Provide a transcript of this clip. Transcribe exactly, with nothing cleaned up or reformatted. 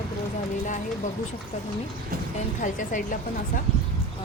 Grow झालेला आहे, बघू शकता तुम्ही. आणि खालच्या साईडला पण असा.